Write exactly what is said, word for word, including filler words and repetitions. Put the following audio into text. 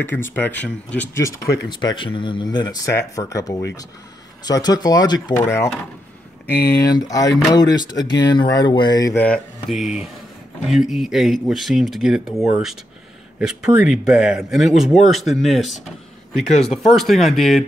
Inspection, just just a quick inspection, and then, and then it sat for a couple weeks. So I took the logic board out, and I noticed again right away that the U E eight, which seems to get it the worst, is pretty bad. And it was worse than this because the first thing I did